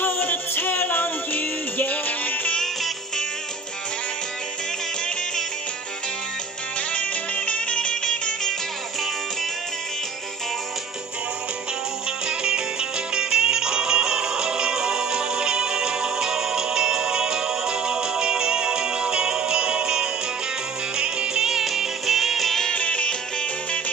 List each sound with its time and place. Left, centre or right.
0.0 s music: left
2.5 s music: centre
6.9 s music: left
12.3 s music: centre
22.8 s music: left